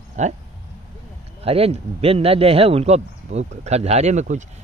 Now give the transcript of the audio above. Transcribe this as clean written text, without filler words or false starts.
है? अरे बिन न दे हैं उनको खरधारे में कुछ।